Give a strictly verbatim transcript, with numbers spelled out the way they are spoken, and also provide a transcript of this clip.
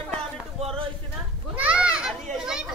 একটু বড় হইছে না? খালি।